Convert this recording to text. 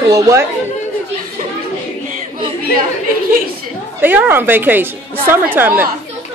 Well, what? We'll be on vacation. They are on vacation. It's summertime now.